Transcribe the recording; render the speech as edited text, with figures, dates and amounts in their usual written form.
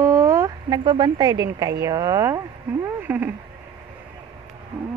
Nagbabantay din kayo?